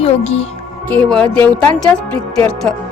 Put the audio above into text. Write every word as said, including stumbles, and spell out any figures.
योगी केवळ देवतांच्याच प्रित्यर्थ.